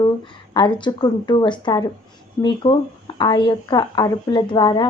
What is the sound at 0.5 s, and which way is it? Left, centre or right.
A woman's voice, centre.